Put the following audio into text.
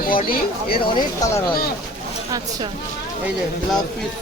Body এর অনেক colour হয়। আচ্ছা। এই যে ব্লাউজ পিস।